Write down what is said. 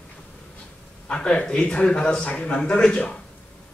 아까 데이터를 받아서 자기를 만든다 그랬죠?